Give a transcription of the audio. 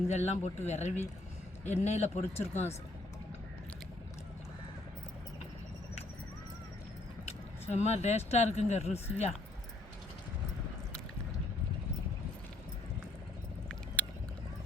மஞ்சள்லாம் போட்டு விரவி எண்ணெயில் பொரிச்சிருக்கோம். செம்ம டேஸ்ட்டாக இருக்குங்க, ருசியாக.